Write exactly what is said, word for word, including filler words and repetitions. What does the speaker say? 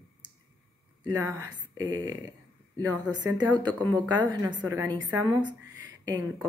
Las, eh, los docentes autoconvocados nos organizamos en